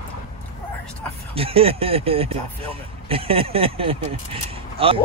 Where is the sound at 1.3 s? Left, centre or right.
Centre.